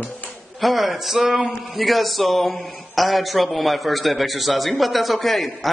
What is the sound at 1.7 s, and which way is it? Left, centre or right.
A man's voice, centre.